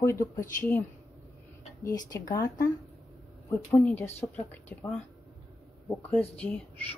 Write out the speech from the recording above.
Apoi, după ce este gata, voi pune deasupra câteva bucăți de.